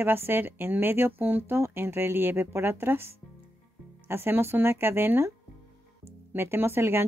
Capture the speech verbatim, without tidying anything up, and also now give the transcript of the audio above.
Va a ser en medio punto en relieve por atrás. Hacemos una cadena, metemos el gancho.